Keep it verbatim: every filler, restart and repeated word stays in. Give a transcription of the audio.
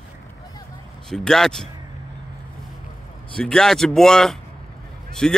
She got you. She got you, boy. She got.